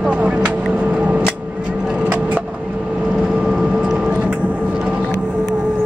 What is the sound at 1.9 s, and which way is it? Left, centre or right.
Vehicle, right.